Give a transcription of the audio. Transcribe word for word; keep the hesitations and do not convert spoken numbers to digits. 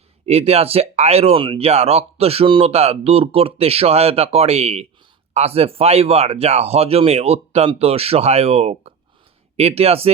এতে আছে আয়রন, যা রক্তশূন্যতা দূর করতে সহায়তা করে। আছে ফাইবার, যা হজমে অত্যন্ত সহায়ক। এতে আছে।